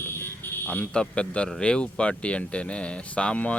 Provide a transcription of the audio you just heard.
అంత పెద్ద rave party అంటేనే.